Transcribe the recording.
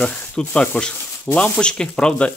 Тут також лампочки, правда,